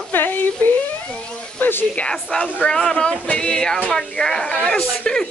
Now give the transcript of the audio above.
Baby. But she got so grown on me. Oh my gosh.